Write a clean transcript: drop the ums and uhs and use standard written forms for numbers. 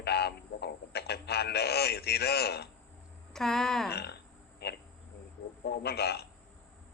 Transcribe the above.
ตามบ่เขาก็จะค่อยผ่านเด้ออยู่ที่เด้อ ค่ะ สูตรเก่ามันก็